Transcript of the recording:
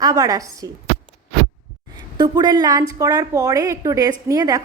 আবার আসছি। দুপুরের লাঞ্চ করার পরে একটু রেস্ট নিয়ে দেখো।